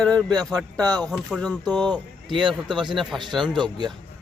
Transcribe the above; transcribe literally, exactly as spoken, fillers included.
ব্যাপারটা এখন পর্যন্ত ক্লিয়ার করতে পারছি না। First round job গিয়া।